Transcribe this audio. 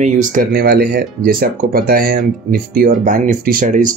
में यूज़ करने वाले हैं। जैसे आपको पता है, हम निफ्टी और bank Nifty strategies.